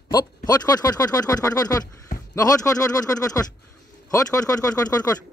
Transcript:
Hop, chodź, chodź, chodź, chodź, chodź, chodź, chodź, chodź, chodź. No chodź, chodź, chodź, chodź, chodź, chodź, chodź. Chodź, chodź, chodź, chodź, chodź, chodź, chodź.